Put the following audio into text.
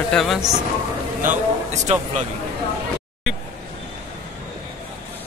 What happens? Now stop vlogging.